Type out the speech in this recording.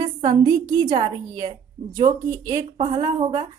संधि की जा रही है, जो कि एक पहला होगा।